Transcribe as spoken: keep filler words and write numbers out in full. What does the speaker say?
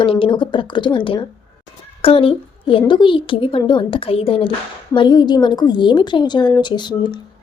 నిండిన ఒక ప్రకృతి వంతెన. కానీ ఎందుకు ఈ కివి పండు అంత ఖరీదైనది మరియు ఇది మనకు ఏమి ప్రయోజనాలను చేస్తుంది?